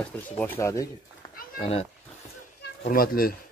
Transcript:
Boshladik. Mana hurmatli.